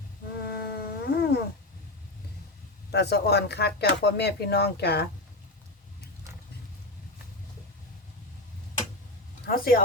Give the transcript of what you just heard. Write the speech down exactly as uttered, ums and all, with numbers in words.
อืม ตาสะอ่อนคักจ้ะพ่อแม่พี่น้องจ้ะ เขาสิเอา